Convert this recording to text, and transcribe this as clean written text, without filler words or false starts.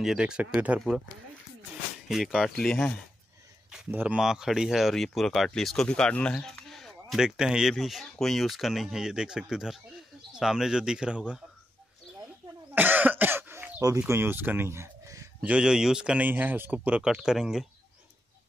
ये देख सकते हो इधर पूरा ये काट लिए हैं, इधर माँ खड़ी है और ये पूरा काट लिए, इसको भी काटना है। देखते हैं, ये भी कोई यूज़ का नहीं है। ये देख सकते हो इधर सामने जो दिख रहा होगा वो भी कोई यूज़ का नहीं है। जो जो यूज़ का नहीं है उसको पूरा कट करेंगे।